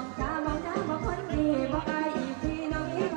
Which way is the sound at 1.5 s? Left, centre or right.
Centre.